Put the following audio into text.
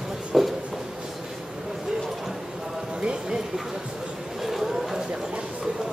Mais.